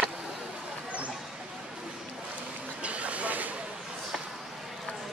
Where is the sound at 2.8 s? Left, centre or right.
Right.